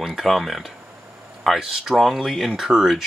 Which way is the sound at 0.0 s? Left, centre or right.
Centre.